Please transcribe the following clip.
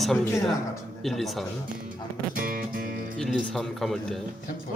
3입니다. 1, 2, 3. 1, 2, 3 감을 때.